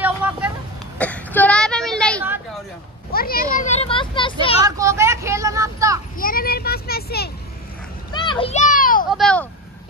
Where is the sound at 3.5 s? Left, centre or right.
Left.